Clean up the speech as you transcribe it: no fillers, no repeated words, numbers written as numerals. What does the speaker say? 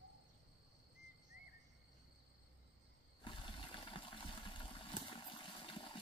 (no speech)